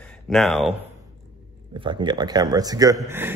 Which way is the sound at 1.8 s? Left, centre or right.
Centre.